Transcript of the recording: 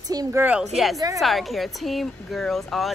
Team girls, yes. Team girls. Sorry, Kara. Team girls all